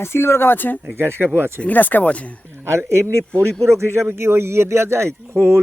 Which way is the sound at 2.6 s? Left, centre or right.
Right.